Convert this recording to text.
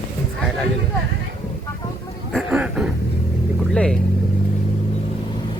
खायला आलेलो. हे कुठलं आहे?